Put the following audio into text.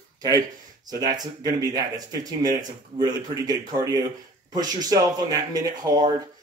Okay, so that's going to be that. That's 15 minutes of really pretty good cardio. Push yourself on that minute hard.